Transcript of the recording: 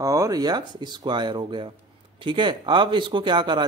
और x square हो गया, ठीक है। अब इसको क्या करा